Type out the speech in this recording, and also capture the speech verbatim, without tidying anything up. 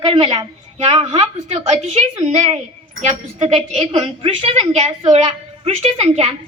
मला या हा पुस्तक अतिशय सुंदर आहे. या पुस्तकाची एकूण पृष्ठसंख्या सोळा पृष्ठसंख्या.